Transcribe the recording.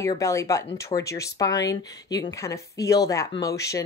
Your belly button towards your spine. You can kind of feel that motion.